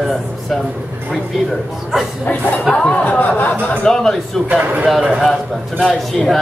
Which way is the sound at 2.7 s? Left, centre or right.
Centre.